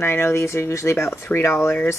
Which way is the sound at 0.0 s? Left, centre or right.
Left.